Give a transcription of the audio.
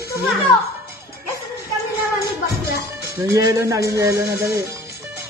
Dito! Kasunod kami naman ni Bakla. Yung yellow na, dali.